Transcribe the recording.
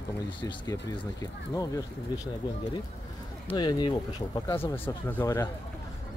Коммунистические признаки. Но вечный огонь горит. Но я не его пришел показывать, собственно говоря.